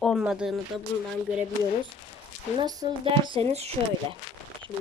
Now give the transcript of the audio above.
Olmadığını da bundan görebiliyoruz. Nasıl derseniz şöyle. Şimdi.